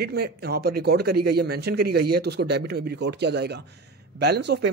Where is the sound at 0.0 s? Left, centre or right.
Right.